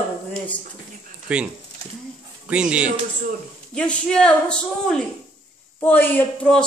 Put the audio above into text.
Euro questo. Quindi 10 euro soli. 10 euro soli. Poi il prossimo.